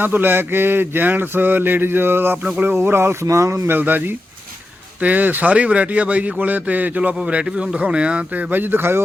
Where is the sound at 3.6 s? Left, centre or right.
Right.